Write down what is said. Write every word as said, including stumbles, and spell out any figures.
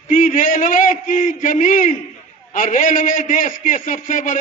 कि रेलवे की जमीन और रेलवे देश के सबसे बड़े।